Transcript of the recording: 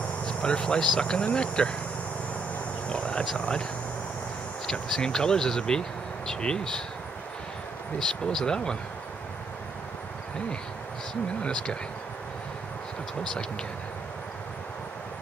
This butterfly sucking the nectar. Well, that's odd. It's got the same colors as a bee. Jeez. What do you suppose of that one? Hey, zoom in on this guy. See how close I can get.